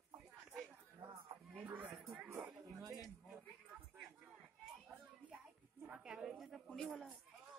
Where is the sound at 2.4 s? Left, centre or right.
Centre.